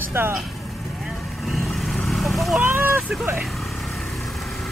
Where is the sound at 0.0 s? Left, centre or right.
Right.